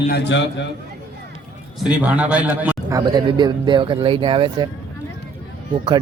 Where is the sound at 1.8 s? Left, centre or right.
Centre.